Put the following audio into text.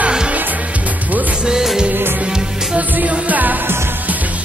Você sozinho pra.